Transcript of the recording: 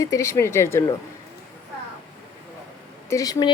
30 মিনিটের জন্য। 30 মিনিট।